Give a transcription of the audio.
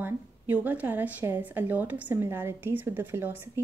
Yogachara shares a lot of similarities with the philosophy